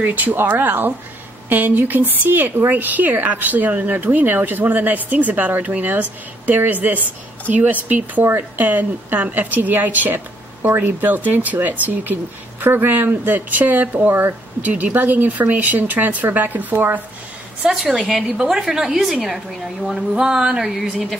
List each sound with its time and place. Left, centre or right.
0.0 s a woman's voice: right
13.5 s a woman's voice: right
14.6 s a woman's voice: right
17.6 s a woman's voice: centre
20.2 s a woman's voice: centre
20.7 s a woman's voice: centre